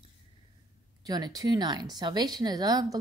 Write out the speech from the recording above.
Jonah 2:9. Salvation is of the